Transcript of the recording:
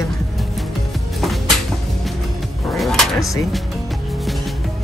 Real prissy.